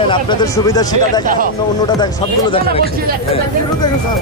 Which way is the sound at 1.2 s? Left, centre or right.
Right.